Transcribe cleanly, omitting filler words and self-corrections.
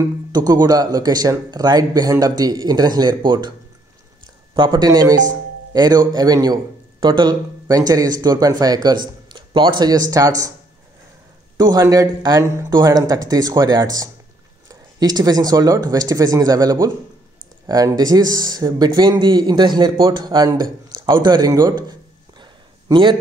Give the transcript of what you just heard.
Tukkuguda location, right behind of the international airport. Property name is Aero Avenue. Total venture is 12.5 acres. Plot size starts 200 and 233 square yards. East facing sold out, west facing is available. And this is between the international airport and outer ring road. Near